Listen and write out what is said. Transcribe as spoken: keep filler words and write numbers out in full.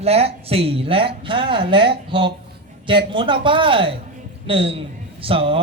และสี่และห้าและหกเจ็ดหมุนออกไป หนึ่งสอง